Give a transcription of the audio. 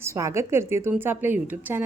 स्वागत करते तुमचं आपल्या यूट्यूब चॅनल.